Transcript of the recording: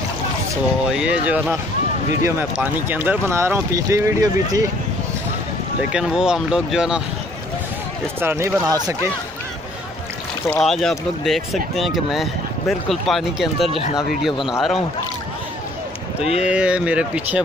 सो ये जो है ना वीडियो मैं पानी के अंदर बना रहा हूँ। पिछली वीडियो भी थी लेकिन वो हम लोग जो है ना इस तरह नहीं बना सके। तो आज आप लोग देख सकते हैं कि मैं बिल्कुल पानी के अंदर जो है ना वीडियो बना रहा हूँ। तो ये मेरे पीछे।